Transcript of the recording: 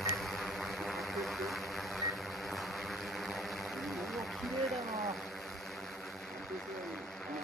うわ、綺麗だな。